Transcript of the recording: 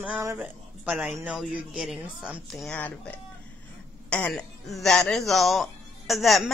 Out of it, but I know you're getting something out of it. And that is all that matters.